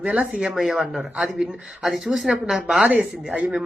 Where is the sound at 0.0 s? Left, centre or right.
Right.